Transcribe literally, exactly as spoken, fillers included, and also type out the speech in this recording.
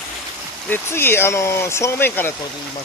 で、次、あのー、正面から撮りま